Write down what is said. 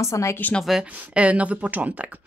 na jakiś nowy początek.